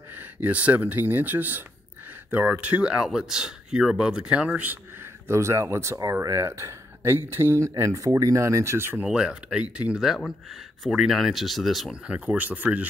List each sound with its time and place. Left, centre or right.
0.1 s speech: right
5.3 s speech: right
9.0 s speech: centre
12.1 s speech: centre